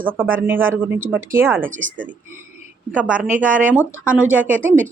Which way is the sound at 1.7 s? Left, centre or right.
Right.